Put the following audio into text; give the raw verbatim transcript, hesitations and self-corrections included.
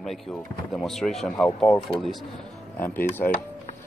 Make you a demonstration how powerful this amp is. I